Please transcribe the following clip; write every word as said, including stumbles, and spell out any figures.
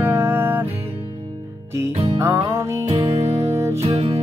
Friday, on the edge of.